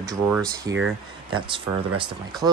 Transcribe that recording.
Drawers here, that's for the rest of my clothes.